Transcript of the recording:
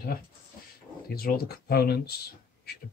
These are all the components. You should have